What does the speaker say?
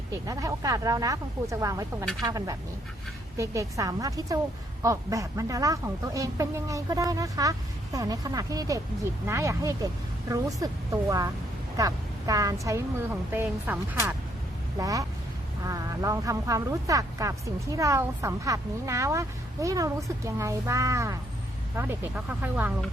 เด็กๆน่าจะให้โอกาสเรานะคุณครูจะวางไว้ตรงกันข้ามกันแบบนี้ เด็กๆสามารถที่จะออกแบบมันดาร่าของตัวเองเป็นยังไงก็ได้นะคะ แต่ในขณะที่เด็กๆหยิบนะ อยากให้เด็กๆรู้สึกตัวกับการใช้มือของตัวเองสัมผัส และ ลองทำความรู้จักกับสิ่งที่เราสัมผัสนี้นะว่าเฮ้ยเรารู้สึกยังไงบ้าง แล้วเด็กๆก็ค่อยๆ วางลง